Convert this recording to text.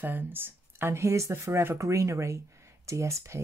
Ferns. And here's the Forever Greenery DSP.